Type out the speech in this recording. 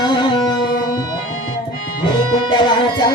వైకుంఠవాస.